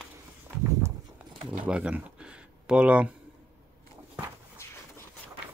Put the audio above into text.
Volkswagen Polo.